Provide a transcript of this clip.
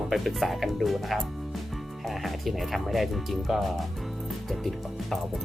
ไปปรึกษากันดูนะครับ ถ้าหาที่ไหนทำไม่ได้จริง ๆ ก็ จะติดต่อผม